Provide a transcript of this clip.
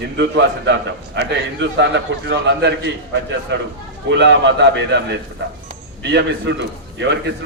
హిందుత్వ సిద్ధాంతం అంటే హిందుస్థాన్లో పుట్టిన వాళ్ళందరికీ పనిచేస్తాడు, కుల మత భేదం లేకుండా. బియ్యం ఇస్తుండు, ఎవరికి ఇస్తుండు?